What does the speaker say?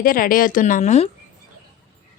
అయితే రెడీ అవుతున్నాను.